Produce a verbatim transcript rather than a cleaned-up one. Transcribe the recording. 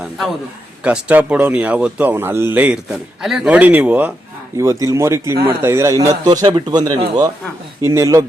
ಹೌದು. ಕಷ್ಟ ಪಡೋನು ಯಾವತ್ತು ಅವನು ಅಲ್ಲೇ ಇರ್ತಾನೆ. ನೋಡಿ, ನೀವು ಇವತ್ತು ಇಲ್ಲಿ ಮೋರಿ ಕ್ಲೀನ್ ಮಾಡ್ತಾ ಇದೀರಾ, ಇನ್ನು ಹತ್ತು ವರ್ಷ ಬಿಟ್ಟು ಬಂದ್ರೆ ನೀವು ಇನ್ನೆಲ್ಲೋ.